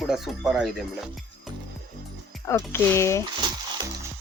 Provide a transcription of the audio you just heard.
ಕೂಡ ಸೂಪರ್ ಆಗಿದೆ madam. Okay.